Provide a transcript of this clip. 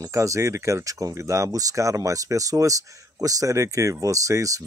Caseiro e quero te convidar a buscar mais pessoas. Gostaria que vocês